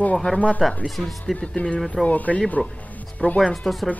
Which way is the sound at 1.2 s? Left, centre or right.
Centre.